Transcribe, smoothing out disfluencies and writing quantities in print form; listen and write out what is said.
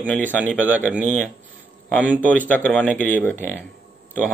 अपने लिए आसानी पैदा करनी है। हम तो रिश्ता करवाने के लिए बैठे हैं। तो।